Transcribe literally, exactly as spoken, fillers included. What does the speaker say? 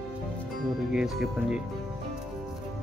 और ये इसके पंजे।